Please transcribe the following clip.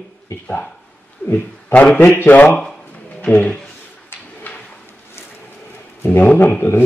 있다. 답이 됐죠? 예. 내 혼자만 떠드는.